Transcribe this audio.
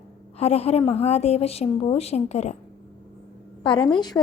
Hara Hara Mahadeva Shambho Shankara.